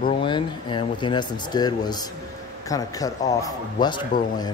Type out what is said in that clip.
Berlin, and what they in essence did was kind of cut off West Berlin.